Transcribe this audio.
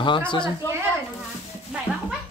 Ajá, sí, sí. Vaya, vamos pues.